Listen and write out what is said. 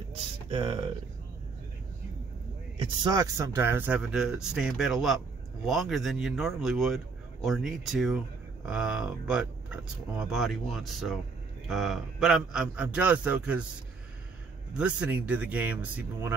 It sucks sometimes having to stay in bed a lot longer than you normally would or need to, but that's what my body wants. So, but I'm jealous though, because listening to the games, even when